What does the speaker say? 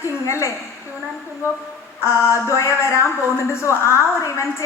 King അല്ലേ, queen and king of ദ്വയ വരാൻ പോകുന്നുണ്ട്. സോ ആ ഒരു ഇവന്റ്.